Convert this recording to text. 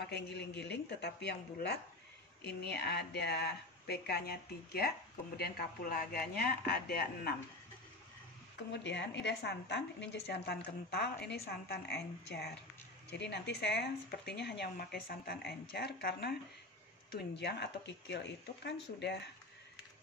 Pakai giling-giling tetapi yang bulat. Ini ada PK-nya 3, kemudian kapulaganya ada 6. Kemudian ada santan, ini santan kental, ini santan encer. Jadi nanti saya sepertinya hanya memakai santan encer karena tunjang atau kikil itu kan sudah